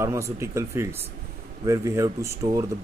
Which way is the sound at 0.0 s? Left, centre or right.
Centre.